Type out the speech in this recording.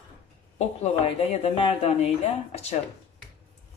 Oklavayla ya da merdaneyle açalım.